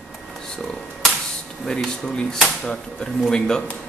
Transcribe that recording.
So just very slowly start removing the